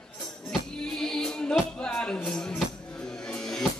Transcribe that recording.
Need nobody.